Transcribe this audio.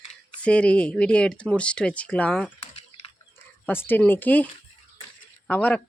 சரி, வீடியோ எடுத்து முடிச்சுட்டு வச்சுக்கலாம். ஃபஸ்ட்டு இன்றைக்கி.